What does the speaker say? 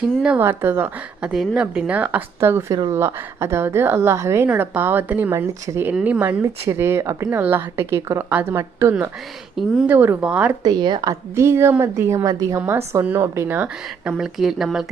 சின்ன வார்த்தை தான். அது என்ன அப்படின்னா அஸ்தகுஃபிருல்லா, அதாவது அல்லாஹ்வே என்னோட பாவத்தை நீ மன்னிச்சிரு, என்னை மன்னிச்சிரு அப்படின்னு அல்லாஹ்கிட்ட கேட்குறோம். அது மட்டும்தான். இந்த ஒரு வார்த்தையை அதிகம் அதிகம் அதிகமாக சொன்னோம் அப்படின்னா நம்மளுக்கு.